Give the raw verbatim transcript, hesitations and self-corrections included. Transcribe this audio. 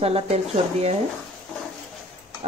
मसाला तेल छोड़ दिया है।